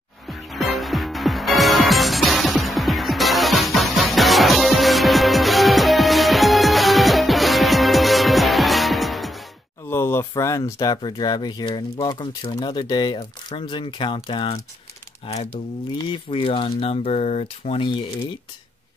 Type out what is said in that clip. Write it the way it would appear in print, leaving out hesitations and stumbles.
Alola friends, Dapper Drabby here, and welcome to another day of Crimson Countdown. I believe we are on number 28.